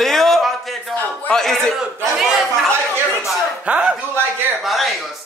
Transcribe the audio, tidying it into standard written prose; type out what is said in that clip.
Live? About that though. Or is it? Don't worry about like everybody. Huh? You do like everybody. I ain't gonna.